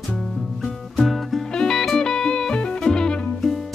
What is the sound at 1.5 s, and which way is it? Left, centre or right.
Music, centre.